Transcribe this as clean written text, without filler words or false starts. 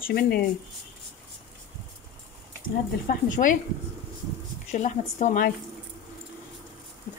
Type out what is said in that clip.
مني. هدي الفحم شوية عشان اللحمة تستوي معايا.